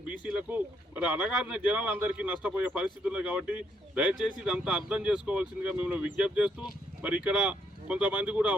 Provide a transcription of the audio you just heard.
బీసీలకు మరి అణగారిన జనాలందరికీ నష్టపోయే పరిస్థితి ఉన్నది. కాబట్టి దయచేసి ఇదంతా అర్థం చేసుకోవాల్సిందిగా మిమ్మల్ని విజ్ఞప్తి చేస్తూ, మరి ఇక్కడ కొంతమంది కూడా.